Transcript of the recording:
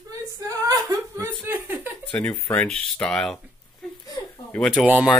It's a new French style. We went to Walmart.